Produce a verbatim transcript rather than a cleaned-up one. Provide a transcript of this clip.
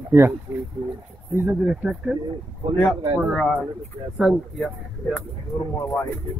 Yeah. These are the reflectors? Yeah, for uh, Sun. Yeah, yeah, a little more light.